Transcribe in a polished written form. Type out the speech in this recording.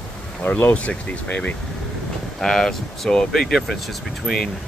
Or low 60s maybe. So a big difference just between